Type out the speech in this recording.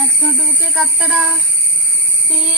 Maths note bouquet കത്തടാ.